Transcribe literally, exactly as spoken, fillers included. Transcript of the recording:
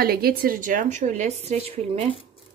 Hale getireceğim. Şöyle streç filmi.